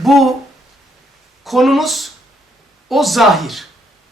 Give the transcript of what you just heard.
Bu konumuz o zahir.